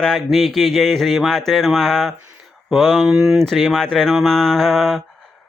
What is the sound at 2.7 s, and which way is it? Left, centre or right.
Speech, centre.